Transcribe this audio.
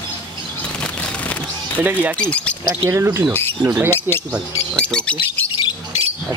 এটা কি একই? একই, এটা লুটিনো। লুটিনো। ওই একই একই পাখি। আচ্ছা, ওকে।